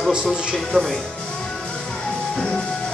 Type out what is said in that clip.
Gostoso o shake também.